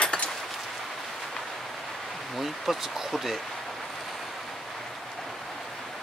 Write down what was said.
もう一発ここで。